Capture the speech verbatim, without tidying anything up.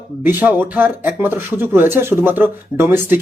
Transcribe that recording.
Visa ওঠার একমাত্র সুযোগ রয়েছে শুধুমাত্র ডোমেস্টিক।